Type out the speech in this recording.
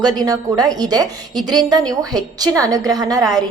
ದಿನ ಕೂಡ ಇದೆ. ಇದರಿಂದ ನೀವು ಹೆಚ್ಚಿನ ಅನುಗ್ರಹನ ರಾಯರಿಂದ.